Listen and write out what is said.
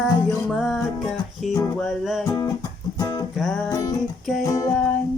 Tayo magkahiwalay kahit kailan.